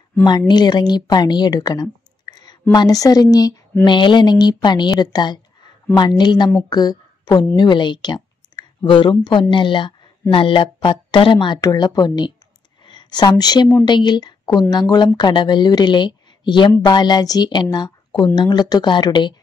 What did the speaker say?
മണ്ണിലിറങ്ങി പണിയെടുക്കണം. മനസ്സറിഞ്ഞ് മേലനങ്ങി പണിയെടുത്താൽ മണ്ണിൽ നമുക്ക് പൊന്നു വിളയിക്കാം. വെറും പൊന്നല്ല, നല്ല പത്തര മാറ്റുള്ള പൊന്ന്. സംശയമുണ്ടെങ്കിൽ കുന്നംകുളം കടവല്ലൂരിലെ എം ബാലാജി എന്ന കുന്നംകുളത്തുകാരുടെ